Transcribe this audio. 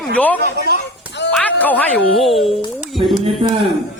ยก ปักเข้าให้โอ้โห ไพฑูรย์ได้แต้ม